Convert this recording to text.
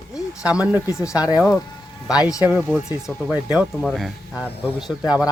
এই সামান্য কিছু সারেও ভাই হিসাবে বলছি, ছোট ভাই দেও তোমার, আর ভবিষ্যতে আবার।